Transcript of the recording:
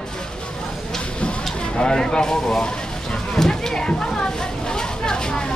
来，200块啊。